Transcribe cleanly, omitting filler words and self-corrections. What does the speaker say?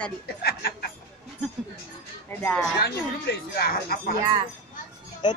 Tadi. Dadah. Nyanyi belum deh istirahat apa? Iya.